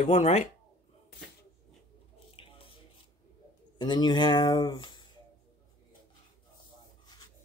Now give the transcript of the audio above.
One, right? And then you have.